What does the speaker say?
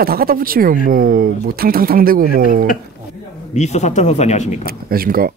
다 갖다 붙이면 뭐 탕탕탕 대고 뭐. 미스터 사탄 선수 안녕하십니까? 안녕하십니까.